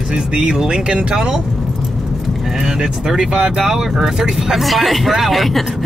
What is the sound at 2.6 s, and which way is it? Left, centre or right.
Speech, centre.